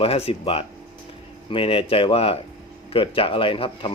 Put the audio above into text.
150 บาท ไม่แน่ใจว่าเกิดจากอะไรนะครับทำ